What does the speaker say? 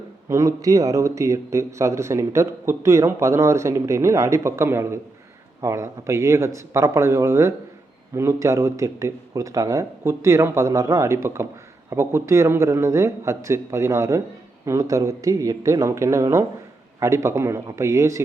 368 சதுர centimetre, குத்துயரம் 16 centimetre எனில் அடிப்பக்கம் எவ்வளவு? அவ்வளோதான். அப்போ ஏஹெச் பரப்பளவு எவ்வளவு? 368 கொடுத்துட்டாங்க. குத்துயரம் 16னா அடிப்பக்கம். அப்போ குத்துயரம்ங்கிற என்னது? ஹச்சு 16, 368. நமக்கு என்ன வேணும்? அடிப்பக்கம் வேணும். அப்போ ஏ.